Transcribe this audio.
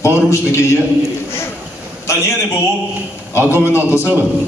Порушники є? Та ні, не було. А комендант у себе?